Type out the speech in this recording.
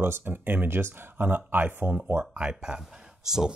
And images on an iPhone or iPad. So.